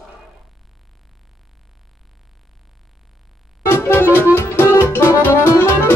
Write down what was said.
(no speech)